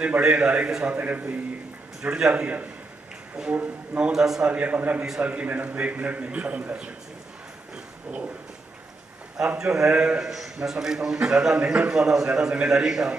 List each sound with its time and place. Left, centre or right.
0.2 s a man's voice: centre
0.9 s a man's voice: right
2.0 s a man's voice: centre
2.3 s a man's voice: right
4.0 s a man's voice: centre
4.5 s a man's voice: right
9.6 s a man's voice: centre